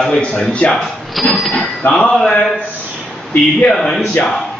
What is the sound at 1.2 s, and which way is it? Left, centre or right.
Train, centre.